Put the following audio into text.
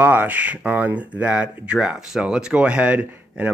Kibosh on that draft. So let's go ahead and